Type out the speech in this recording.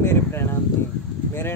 मेरे प्रणाम है। मेरा।